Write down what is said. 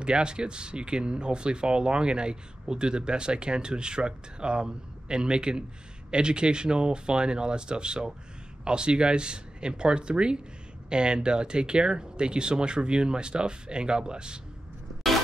Gaskets. You can hopefully follow along, and I will do the best I can to instruct and make it educational, fun, and all that stuff. So I'll see you guys in part 3, and take care. Thank you so much for viewing my stuff, and God bless.